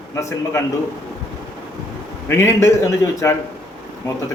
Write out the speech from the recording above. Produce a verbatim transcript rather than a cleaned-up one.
എന്ന സിനിമ കണ്ടു. എങ്ങനെയുണ്ട് എന്ന് ചോദിച്ചാൽ മൊത്തത്തിൽ.